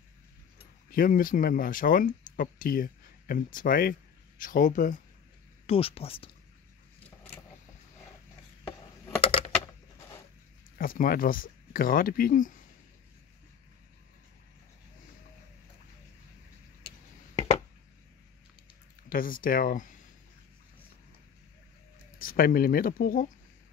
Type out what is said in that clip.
Hier müssen wir mal schauen, ob die M2-Schraube durchpasst. Erstmal etwas gerade biegen. Das ist der 2 mm Bohrer.